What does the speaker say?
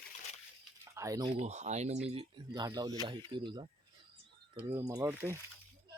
आईनं म्हणजे झाड लावलेलं आहे पेरूचा. तर मला वाटतं.